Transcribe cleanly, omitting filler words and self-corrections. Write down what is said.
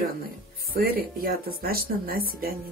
Ферри я однозначно на себя не